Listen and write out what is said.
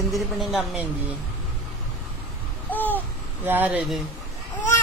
സുന്ദരി പെണ്ണിന്റെ അമ്മ എന്തിയെ? ഇതാരാ ഇത്?